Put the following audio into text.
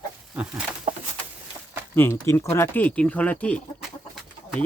อ่ะนี่กินคนละที่กินคนละที่